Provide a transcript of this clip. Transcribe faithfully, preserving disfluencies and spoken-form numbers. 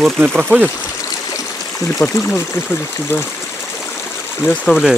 Животные проходят. Или попить, может, приходят сюда. И оставляют.